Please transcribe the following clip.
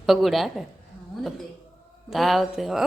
ભગુડા ને? તાવ.